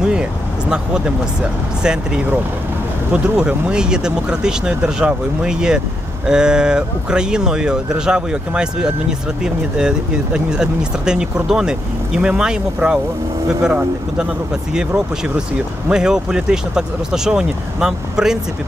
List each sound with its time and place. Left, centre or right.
0.0 s speech: centre
14.9 s speech: centre